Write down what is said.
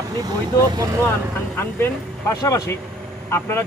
আপনি বৈধ পণ্য আনবেন, পাশাপাশি আপনারা।